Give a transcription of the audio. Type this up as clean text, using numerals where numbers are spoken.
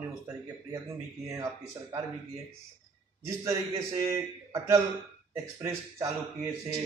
उस तरीके प्रयत्न भी किए हैं, आपकी सरकार भी की है। जिस तरीके से अटल एक्सप्रेस चालू किए थे।